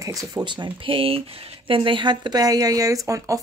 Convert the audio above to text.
Cakes for 49p. Then they had the bear yo-yos on offer.